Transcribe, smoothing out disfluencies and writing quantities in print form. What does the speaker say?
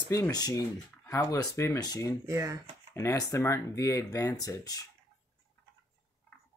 Speed Machine, Hot Wheels Speed Machine. Yeah. An Aston Martin V8 Vantage.